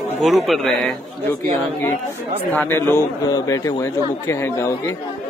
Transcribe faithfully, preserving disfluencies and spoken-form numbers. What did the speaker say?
भोरू पड़ रहे हैं, जो कि यहाँ के स्थानीय लोग बैठे हुए हैं, जो मुख्य हैं गांव के।